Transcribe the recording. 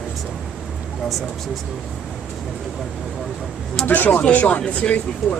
So, got San Francisco. How about the goal line the series before?